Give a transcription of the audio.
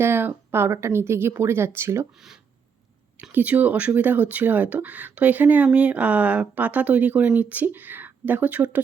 পাউডারটা নিতে গিয়ে পড়ে যাচ্ছিলো, কিছু অসুবিধা হচ্ছিলো হয়তো। তো এখানে আমি পাতা তৈরি করে নিচ্ছি। দেখো ছোট্ট।